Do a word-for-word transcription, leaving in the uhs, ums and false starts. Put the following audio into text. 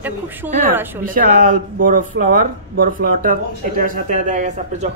এটা খুব সুন্দর আসলে, বিশাল বড় ফ্লাওয়ার, বড় ফ্লাওয়ারটা এটার সাথে দেখা গেছে আপনি যখন।